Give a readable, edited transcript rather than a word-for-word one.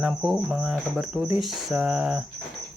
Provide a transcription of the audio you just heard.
Lang po mga kabertudes sa.